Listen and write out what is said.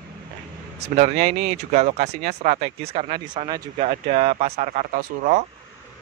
Sebenarnya ini juga lokasinya strategis karena di sana juga ada Pasar Kartosuro.